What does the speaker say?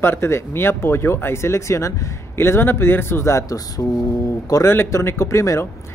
Parte de mi apoyo, ahí seleccionan y les van a pedir sus datos, su correo electrónico primero.